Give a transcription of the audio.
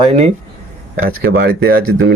হয়নি, আজকে বাড়িতে আছি। তুমি।